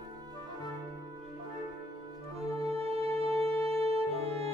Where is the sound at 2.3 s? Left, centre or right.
Right.